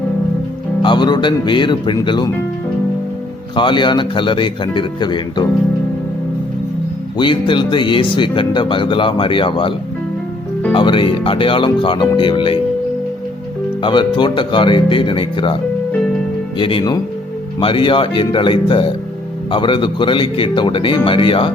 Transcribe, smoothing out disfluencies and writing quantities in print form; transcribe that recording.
அவருடன் வேறு பெண்களும் காலியான கல்லறை கண்டிருக்க வேண்டும். உயிர்த்தெழுந்த இயேசுவை கண்ட மகதலா மரியாவால் அவரை அடையாளம் காண முடியவில்லை. அவர் தோட்டக்காரர் என்றே நினைக்கிறார். எனினும் மரியா என்றழைத்த அவரது குரலை கேட்டவுடனே மரியா